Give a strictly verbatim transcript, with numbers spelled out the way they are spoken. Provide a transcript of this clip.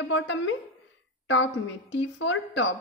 Bottom में, top में, T for top.